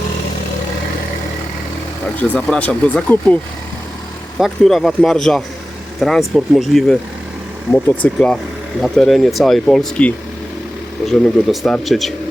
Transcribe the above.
Także zapraszam do zakupu. Faktura VAT marża, transport możliwy motocykla na terenie całej Polski. Możemy go dostarczyć.